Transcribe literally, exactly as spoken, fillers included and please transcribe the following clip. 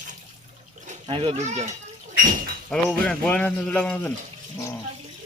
અહીં તો દૂધ જાવ. હલો, ઉભી ભોળાનાથને ચડાવવાનું છે ને. હા.